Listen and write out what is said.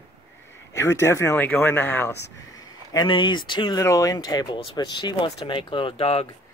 It would definitely go in the house. And then these two little end tables, which she wants to make little dog.